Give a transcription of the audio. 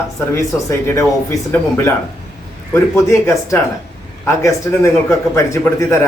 Service സൊസൈറ്റിയുടെ ഓഫീസിന്റെ മുമ്പിലാണ്. ഒരു പുതിയ ഗസ്റ്റാണ്. ആ ഗസ്റ്റിനെ നിങ്ങൾക്കൊക്കെ പരിചയപ്പെടുത്തി തരാം.